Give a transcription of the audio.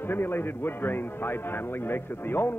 Simulated wood grain side paneling makes it the only